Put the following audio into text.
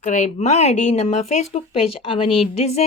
Subscribe ಮಾಡಿ. ನಮ್ಮ Facebook page ಅವನಿ design.